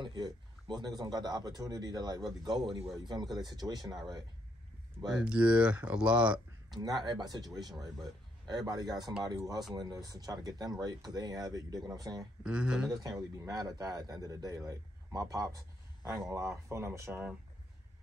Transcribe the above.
Here. Most niggas don't got the opportunity to like really go anywhere. You feel me? Because their situation not right. But yeah, a lot. Not everybody's situation right, but everybody got somebody who hustling to try to get them right because they ain't have it. You dig what I'm saying? Mm-hmm. So niggas can't really be mad at that at the end of the day. Like my pops, I ain't gonna lie, phone number Sherm.